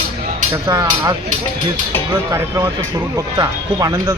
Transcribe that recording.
त्याचा आज हे सगळं कार्यक्रमाचं स्वरूप बघता खूप आनंद.